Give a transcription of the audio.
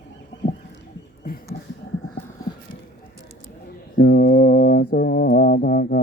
Yo so bhagavā.